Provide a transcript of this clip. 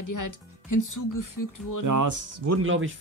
Die halt hinzugefügt wurden. Ja, es wurden, glaube ich,